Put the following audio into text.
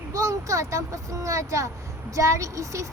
Bongkar tanpa sengaja. Jari isi.